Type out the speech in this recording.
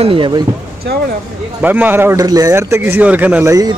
नहीं है भाई। चावल है भाई, मारा ऑर्डर लिया यार, तो किसी और का ना लाई।